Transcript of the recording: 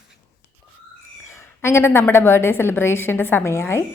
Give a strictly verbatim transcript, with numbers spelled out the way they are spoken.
അങ്ങനെ നമ്മുടെ ബർത്ത്ഡേ സെലിബ്രേഷന്റെ സമയമായി.